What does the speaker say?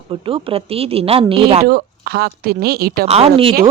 ಬಿಟ್ಟು ಪ್ರತಿದಿನ ನೀರು ಹಾಕ್ತೀನಿ. ಈ ನೀರು.